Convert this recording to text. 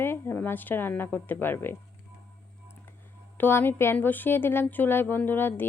মাছটা রান্না করতে পারবে। তো আমি প্যান বসিয়ে দিলাম চুলায় বন্ধুরা। দিয়ে।